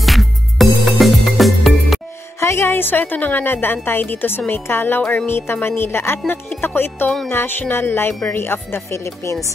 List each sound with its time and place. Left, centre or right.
0.0 s music: centre
2.4 s a woman's voice: left